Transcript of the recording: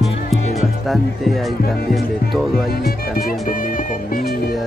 Es bastante, hay también de todo ahí, también venden comida.